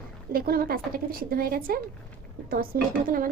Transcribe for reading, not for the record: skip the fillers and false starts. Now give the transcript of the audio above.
দেখুন আমার পাস্তাটা কিন্তু সিদ্ধ হয়ে গেছে। 10 মিনিট মতন আমার।